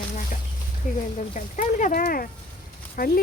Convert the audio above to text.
అనమాట. ఇగో ఇంత పెద్ద కాయలు కదా అన్నీ.